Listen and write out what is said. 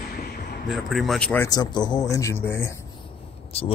Yeah, pretty much lights up the whole engine bay. It's a little